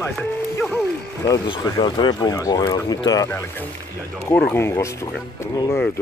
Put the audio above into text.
Löytyisikö täältä repun pohjalta mitään kurkun kostuketta? No löytyy.